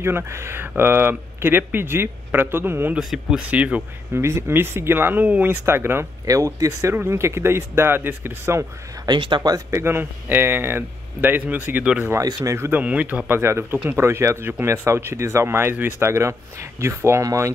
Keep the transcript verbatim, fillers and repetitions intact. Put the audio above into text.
Né? Uh, queria pedir para todo mundo, se possível, me, me seguir lá no Instagram. É o terceiro link aqui da, da descrição. A gente tá quase pegando é, dez mil seguidores lá. Isso me ajuda muito, rapaziada. Eu tô com um projeto de começar a utilizar mais o Instagram de forma